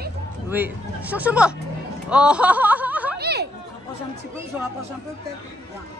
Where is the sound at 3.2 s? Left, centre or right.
Right.